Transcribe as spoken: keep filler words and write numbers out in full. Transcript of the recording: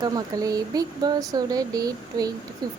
மக்களே, big பாஸோட day twenty.